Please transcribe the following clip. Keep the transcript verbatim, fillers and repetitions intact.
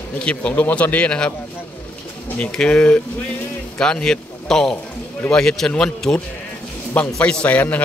ในคลิปของโดมออนซอนเดย์นะครับ นี่คือ การเห็ดต่อหรือว่าเห็ดชนวนจุด บั้งไฟแสนนะครับ